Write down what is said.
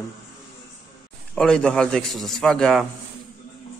Olej do Haldexu ze Swaga.